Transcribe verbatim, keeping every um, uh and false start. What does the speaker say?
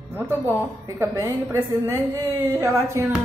Muito bom, fica bem, não precisa nem de gelatina.